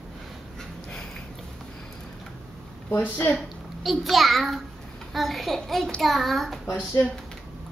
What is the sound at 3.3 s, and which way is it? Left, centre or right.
A child's voice, centre.